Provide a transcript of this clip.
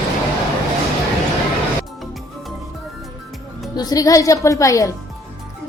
दुसरी घाल चप्पल पायल.